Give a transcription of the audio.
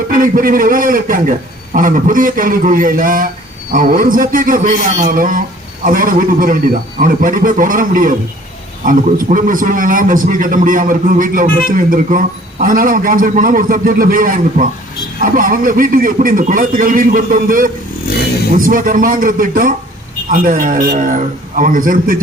இன்னைக்கு பெரிய பெரிய வேலையில இருக்காங்க. ஆனா அந்த புதிய கல்விக் கொள்கையில அவன் ஒரு சப்ஜெக்ட்ல ஃபெயில் ஆனாலும் அதோட வீட்டுக்கு போயிட வேண்டியதான். அவனுக்கு படிப்பை தொடர முடியாது. அந்த குடும்ப சூழ்நிலை மெஸ் பில் கட்ட முடியாம இருக்கும், வீட்டுல ஒரு பிரச்சனை இருந்திருக்கும். அதனால அவன் கான்சென்ட்ரேட் பண்ணாம ஒரு சப்ஜெக்ட்ல ஃபெயில் ஆயிருப்பான். அப்ப அவங்கள வீட்டுக்கு எப்படி இந்த குலத்து கல்வின்னு கொண்டு வந்து விஸ்வகர்மாங்கிற திட்டம் அந்த அவங்க செலுத்தி.